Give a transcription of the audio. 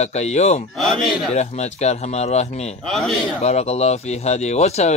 Qayyum. Amin. Birahmatika arhamar rahimin. Amin. Barakallahu fi hadi wa.